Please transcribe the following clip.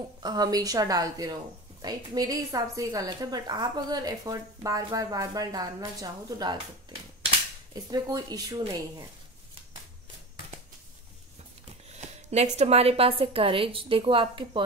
हमेशा डालते रहो, राइट। मेरे हिसाब से ये गलत है, बट आप अगर एफर्ट बार बार बार बार डालना चाहो तो डाल सकते हो, इसमें कोई इशू नहीं है। नेक्स्ट हमारे पास है करेज। देखो आपके